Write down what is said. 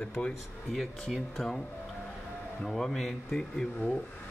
Depois, e aqui então, novamente, eu vou.